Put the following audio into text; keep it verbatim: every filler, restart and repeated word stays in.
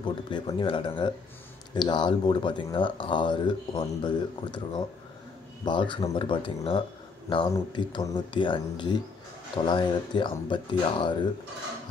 போட்டு ப்ளே பண்ணி விளாடுங்க. இதில் ஆல் போர்டு பார்த்திங்கன்னா ஆறு ஒன்பது கொடுத்துருக்கோம். பாக்ஸ் நம்பர் பார்த்திங்கன்னா நானூற்றி தொண்ணூற்றி அஞ்சு தொள்ளாயிரத்தி ஐம்பத்தி ஆறு.